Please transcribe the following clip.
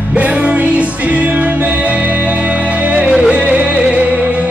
Memories still remain.